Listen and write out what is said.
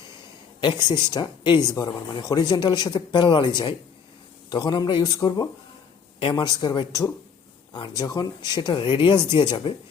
অ্যাক্সিসটা H বরাবর, মানে হরিজেন্টালের সাথে প্যারালালি যায়, তখন আমরা ইউজ করব m r square by two। আর যখন সেটা রেডিয়াস দিয়ে যাবে।